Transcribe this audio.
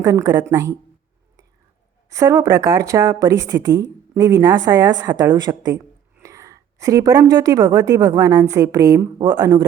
करत नाही. सर्व प्रकारच्या परिस्थिती मी विनासायास हाताळू शकते. श्री परमज्योती भगवती भगवानांचे प्रेम व अनुग्रह.